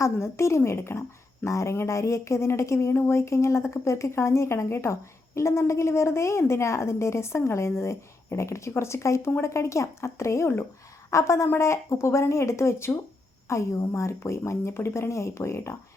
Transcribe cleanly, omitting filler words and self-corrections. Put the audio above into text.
അതൊന്ന് തിരുമിയെടുക്കണം. നാരങ്ങയുടെ അരിയൊക്കെ ഇതിനിടയ്ക്ക് വീണ് പോയി കഴിഞ്ഞാൽ അതൊക്കെ പെറുക്കി കളഞ്ഞേക്കണം കേട്ടോ. ഇല്ലെന്നുണ്ടെങ്കിൽ വെറുതെ എന്തിനാ അതിന്റെ രസം കളയുന്നത്? ഇടയ്ക്കിടയ്ക്ക് കുറച്ച് കയ്പും കൂടെ കടിക്കാം, അത്രയേ ഉള്ളൂ. അപ്പോൾ നമ്മുടെ ഉപ്പ് ഭരണി എടുത്തു വെച്ചു. അയ്യോ മാറിപ്പോയി, മഞ്ഞപ്പൊടി ഭരണിയായിപ്പോയി കേട്ടോ.